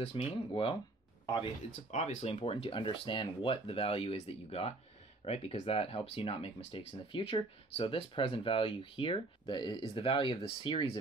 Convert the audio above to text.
This mean? Well, it's obviously important to understand what the value is that you got, right? Because that helps you not make mistakes in the future. So this present value here that is the value of the series of